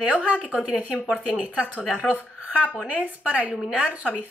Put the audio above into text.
De hoja que contiene 100% extracto de arroz japonés para iluminar, suavizar.